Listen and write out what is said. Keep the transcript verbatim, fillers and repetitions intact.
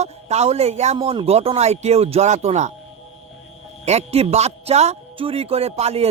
তাহলে এমন ঘটনায় কেউ জড়াতো না। একটি বাচ্চা চুরি করে পালিয়ে।